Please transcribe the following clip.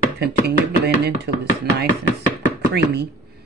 Continue blending till it's nice and creamy.